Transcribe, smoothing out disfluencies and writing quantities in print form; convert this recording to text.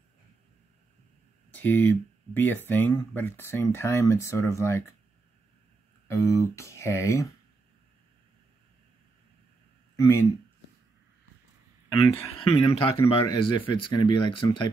to be a thing, but at the same time, it's sort of like, okay. I mean, I'm talking about it as if it's going to be like some type